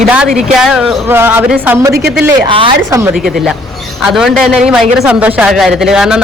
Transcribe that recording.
ഇടാതിരിക്കാൻ അവര് സമ്മതിക്കത്തില്ലേ? ആരും സമ്മതിക്കത്തില്ല. അതുകൊണ്ട് തന്നെ എനിക്ക് ഭയങ്കര സന്തോഷം ആ കാര്യത്തിൽ. കാരണം.